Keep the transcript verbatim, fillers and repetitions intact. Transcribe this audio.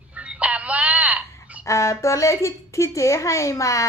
ถามว่า อ่าตัวเลขที่ที่เจ๊ให้มา